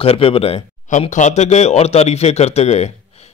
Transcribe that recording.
घर पे बनाएं। हम खाते गए और तारीफ़ें करते गए।